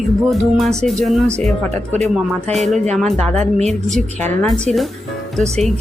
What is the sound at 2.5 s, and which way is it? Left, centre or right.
Music, centre.